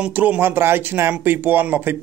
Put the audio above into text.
គ្រោះមហន្តរាយឆ្នាំ2022។